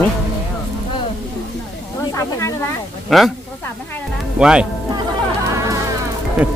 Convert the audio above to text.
โทรศัพท์ไม่ให้แล้วนะ ฮะ โทรศัพท์ไม่ให้แล้วนะ ไว้